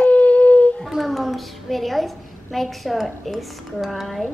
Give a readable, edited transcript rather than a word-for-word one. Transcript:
My mom's videos, make sure you subscribe.